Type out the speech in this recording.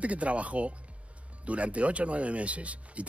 Que trabajó durante 8 o 9 meses y